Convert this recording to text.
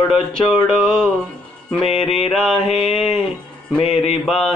छोड़ो मेरी राहें मेरी बाहें।